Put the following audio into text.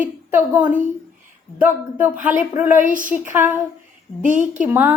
গণে দগ্ধ ভালে প্রলয় শিখা দিক মা।